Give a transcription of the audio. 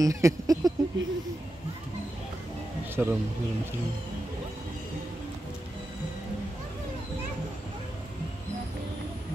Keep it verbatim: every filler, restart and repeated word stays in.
Serem, serem, serem.